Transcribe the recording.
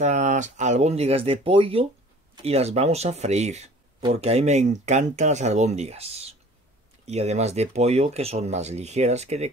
Las albóndigas de pollo y las vamos a freír, porque a mí me encantan las albóndigas. Y además de pollo, que son más ligeras que de